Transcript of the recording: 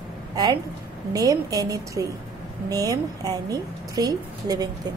And name any three. Name any three living things.